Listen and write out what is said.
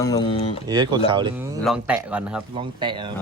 ต้องลง เอ๊ะโคตรขาวเลย ลองแตะก่อนนะครับ ลองแตะ